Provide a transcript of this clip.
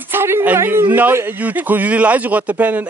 And you realize you got the pen and